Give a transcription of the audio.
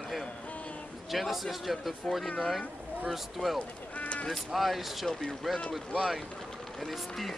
Him. Genesis chapter 49, verse 12. His eyes shall be red with wine, and his teeth.